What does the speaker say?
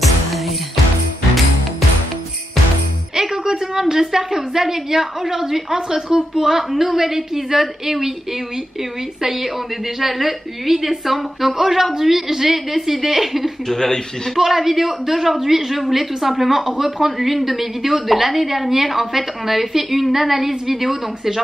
Et coucou tout le monde, j'espère que vous allez bien. Aujourd'hui on se retrouve pour un nouvel épisode. Et oui, et oui, et oui, ça y est, on est déjà le 8 décembre. Donc aujourd'hui j'ai décidé Je vérifie. Pour la vidéo d'aujourd'hui, je voulais tout simplement reprendre l'une de mes vidéos de l'année dernière. En fait, on avait fait une analyse vidéo, donc c'est genre